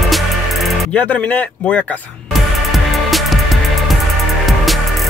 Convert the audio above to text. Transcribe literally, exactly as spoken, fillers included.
Ya terminé, voy a casa.